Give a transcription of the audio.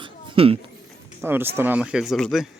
Там в ресторанах, як завжди.